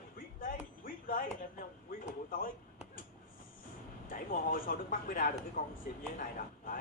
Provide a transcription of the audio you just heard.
Quyết đấy, quyết đấy anh em thấy không? Nguyên một buổi tối chảy mồ hôi sôi nước mắt mới ra được cái con xịn như thế này nè. Đấy.